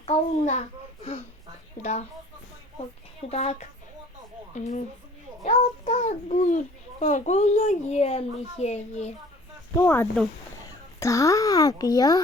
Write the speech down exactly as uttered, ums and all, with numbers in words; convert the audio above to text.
Кауна. Да. Вот так. М. Я вот так буду. Кауна є, є. Ну ладно. Так, я.